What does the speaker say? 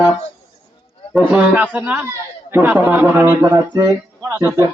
এসে পুরস্কার নেওয়ার জন্য অনুরোধ জানাচ্ছি।